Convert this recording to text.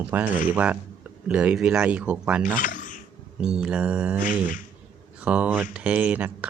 เพราะเหลือเวลาอีก 6 วันเนาะ นี่เลย โคตรเท่นะค